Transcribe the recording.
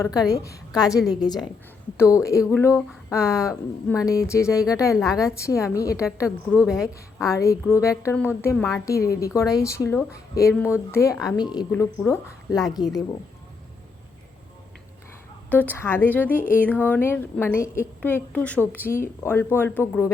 দরকারে কাজে লেগে যায়। তো এগুলো মানে যে জায়গাটায় লাগাচ্ছি আমি, এটা একটা গ্রো ব্যাগ, আর এই গ্রো ব্যাগটার মধ্যে মাটি রেডি করাই ছিল, এর মধ্যে আমি এগুলো পুরো লাগিয়ে দেব। তো ছাদে যদি এই ধরনের মানে একটু একটু সবজি অল্প অল্প গ্রো।